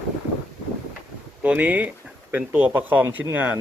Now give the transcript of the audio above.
ตัวนี้เป็นตัวประคองชิ้นงาน